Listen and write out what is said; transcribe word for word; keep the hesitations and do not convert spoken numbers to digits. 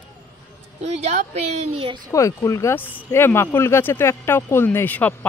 তুমি যাও পেরে নিয়ে এসো। কই কুল গাছ? এ মা, কুল গাছে তো একটাও কুল নেই, সব।